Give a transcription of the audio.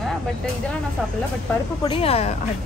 But இதெல்லாம் நான் சாப்பிடல. பட் பருப்பு பொடி.